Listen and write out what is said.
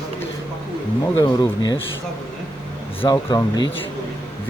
Mogę również zaokrąglić.